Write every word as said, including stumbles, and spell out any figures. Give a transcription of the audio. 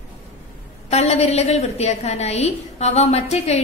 തള്ളവിരലുകൾ വൃത്തിയാക്കാനായി അവ മറ്റേ കൈ.